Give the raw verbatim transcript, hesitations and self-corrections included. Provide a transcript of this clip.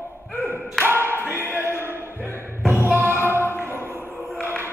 창피에 들고.